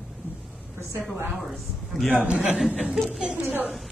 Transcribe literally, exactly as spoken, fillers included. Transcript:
For several hours. Yeah.